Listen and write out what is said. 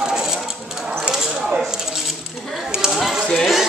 Six.